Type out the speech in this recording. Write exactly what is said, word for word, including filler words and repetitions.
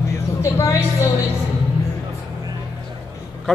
The bar is loaded.